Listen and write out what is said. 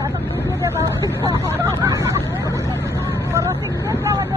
Atong video na ba? Para single.